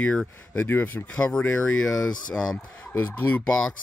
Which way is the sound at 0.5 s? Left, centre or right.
Left.